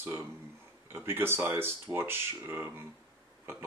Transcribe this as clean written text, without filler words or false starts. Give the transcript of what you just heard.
A bigger sized watch, but